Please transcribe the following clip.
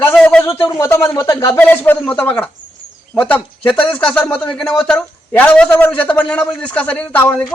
గస ఒక చూస్తే ఇప్పుడు మొత్తం అది మొత్తం గబ్బెలేసిపోతుంది మొత్తం అక్కడ. మొత్తం చెత్త తీసుకొస్తారు, మొత్తం ఇక్కడనే వస్తారు. ఏడ పోస్తారు మరి చెత్త బండి లేనప్పుడు తీసుకొస్తారు తావడానికి.